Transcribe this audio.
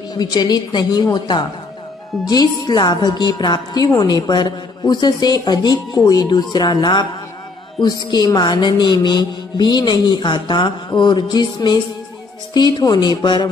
विचलित नहीं होता। जिस लाभ की प्राप्ति होने पर उससे अधिक कोई दूसरा लाभ उसके मानने में भी नहीं आता और जिसमें स्थित होने पर।